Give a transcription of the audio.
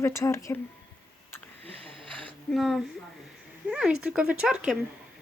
Wieczorkiem. No. No i tylko wieczorkiem.